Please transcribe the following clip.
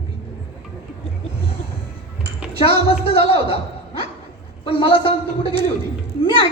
चहा मस्त झाला होता. हा? पण मला सांग, तू कुठे गेली होती? मी.